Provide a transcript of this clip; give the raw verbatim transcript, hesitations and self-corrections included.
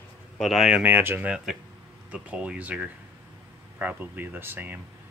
But I imagine that the, the pulleys are probably the same.